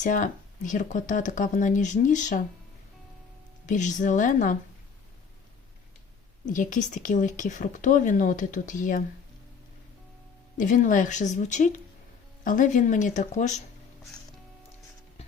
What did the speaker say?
Ця гіркота така, вона ніжніша, більш зелена. Якісь такі легкі фруктові ноти тут є. Він легше звучить, але він мені також.